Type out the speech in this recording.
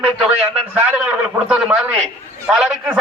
தொகை அண்ணன் ஸ்டாலின் அவர்கள் கொடுத்தது மாதிரி பலருக்கு.